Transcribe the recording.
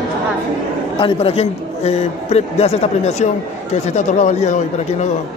Mucho más. Ani, ¿para quién das esta premiación que se está otorgando el día de hoy? ¿Para quién lo